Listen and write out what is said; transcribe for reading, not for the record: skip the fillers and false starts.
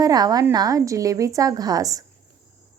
रावांना जिलेबीचा घास.